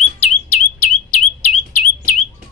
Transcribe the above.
(no speech)